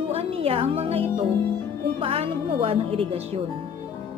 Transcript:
Tinuruan niya ang mga ito kung paano gumawa ng irigasyon.